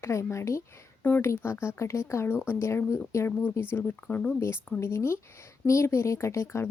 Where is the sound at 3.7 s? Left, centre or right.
Left.